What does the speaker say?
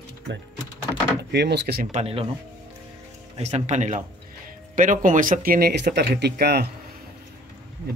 Bueno, aquí vemos que se empaneló, ¿no? Ahí está empanelado. Pero como esta tiene esta tarjetica.